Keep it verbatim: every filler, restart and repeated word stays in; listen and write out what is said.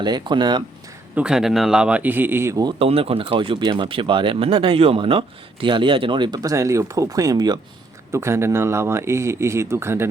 လည်းခုနဒုက္ခန္တနလာပါအေဟိအေဟိကိုသုံးဆယ့်ခုနစ်ခေါက်ရွတ်ပြရမှာဖြစ်ပါတယ်မနက်တိုင်းရွတ်မှာနော်ဒီဟာလေးကကျွန်တော်တို့ပတ်စံလေးကိုဖုတ်ဖွင့်ပြီးတော့ဒုက္ခန္တနလာပါအေဟိအေဟိဒုက္ခန္တ